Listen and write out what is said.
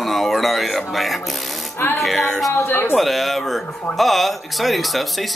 No, we're not. Man, who cares? Whatever. Exciting stuff. Stacey.